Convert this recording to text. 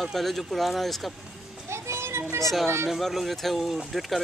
और पहले जो पुराना इसका मेंबर लोग जो थे वो डेट कर।